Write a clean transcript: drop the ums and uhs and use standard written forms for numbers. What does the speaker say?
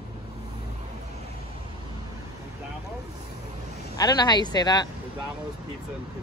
I don't know how you say that. O'Donnell's Pizza and